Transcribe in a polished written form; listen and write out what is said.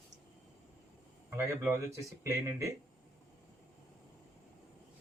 అలాగే బ్లౌజ్ వచ్చేసి ప్లెయిన్ అండి.